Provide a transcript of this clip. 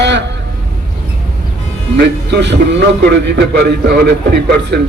মৃত্যু শূন্য করে দিতে পারি, তাহলে 3%